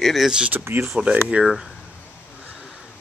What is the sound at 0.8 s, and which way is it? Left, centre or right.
Speech, right.